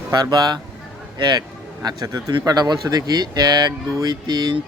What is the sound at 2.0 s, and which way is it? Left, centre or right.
Speech, right.